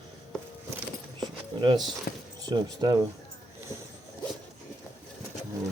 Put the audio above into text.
Раз, все, вставив.